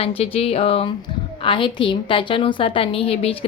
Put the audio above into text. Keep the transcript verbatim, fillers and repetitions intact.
त्यांची जी आहे थीम, त्याच्यानुसार त्यांनी हे बीच.